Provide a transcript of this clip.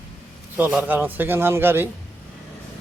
চলার কারণ second hand গাড়ি।